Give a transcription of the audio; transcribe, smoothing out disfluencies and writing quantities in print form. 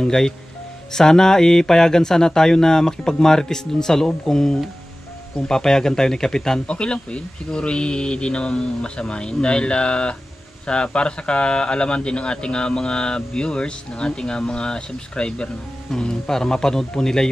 Barangay. Sana ipayagan sana tayo na makipagmarites dun sa loob kung papayagan tayo ni Kapitan. Okay lang po yun. Siguro hindi naman masama yun. Dahil para sa kaalaman din ng ating mga viewers, ng ating mga subscriber, no? Para mapanood po nila.